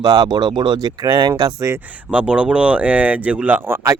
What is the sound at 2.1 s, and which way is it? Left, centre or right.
Speech, right.